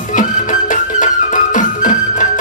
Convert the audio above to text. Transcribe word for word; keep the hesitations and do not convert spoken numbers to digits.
(no speech)